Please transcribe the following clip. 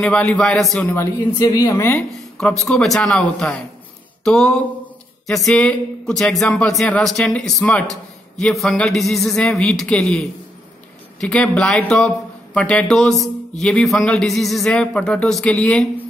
वाली, वायरस से होने वाली, इनसे भी हमें क्रॉप्स को बचाना होता है। तो जैसे कुछ एग्जांपल्स हैं, rust and smut, ये फंगल डिजीजेस हैं वीट के लिए, ठीक है। Blight of potatoes, ये भी फंगल डिजीजेस है पोटैटोज के लिए।